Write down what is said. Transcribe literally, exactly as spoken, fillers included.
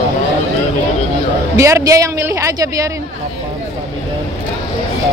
Biar dia yang milih aja, biarin.